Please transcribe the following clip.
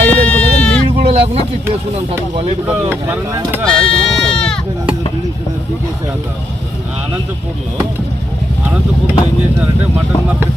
నీళ్ళు కూడా లేకుండా ఇట్లా చేసుకున్నాం సార్. ఇప్పుడు పర్మనెంట్గా ఇప్పుడు అనంతపూర్లో ఏం చేశారంటే మటన్ మార్కెట్.